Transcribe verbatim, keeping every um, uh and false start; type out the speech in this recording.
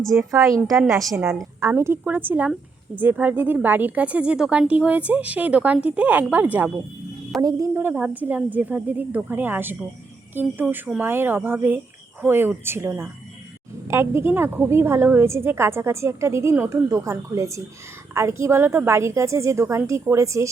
জেফা international. আমি ঠিক করেছিলাম জেফার দিদির বাড়ির কাছে যে দোকানটি হয়েছে সেই দোকানটিতে একবার যাব। অনেক দিন ধরে ভাবছিলাম জেফার দিদির দোকানে আসব, কিন্তু সময়ের অভাবে হয়ে উঠছিল না। একদিকে না খুবই ভালো হয়েছে যে কাছাকাছি একটা দিদি নতুন দোকান খুলেছে। আর কি বলতো, বাড়ির কাছে যে দোকানটি করেছে।